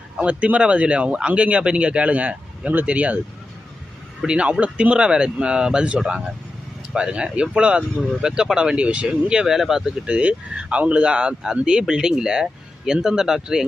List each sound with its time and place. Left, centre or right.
0.2 s speech: right
4.3 s speech: right
10.1 s speech: right